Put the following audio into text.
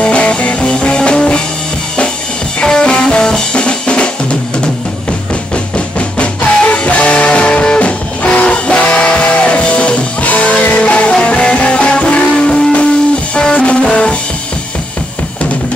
(no speech)